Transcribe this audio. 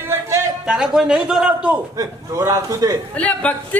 એટલે તારે કોઈ નહીં દોરાવતું. જોર આવતું તે. એટલે ભક્તિ.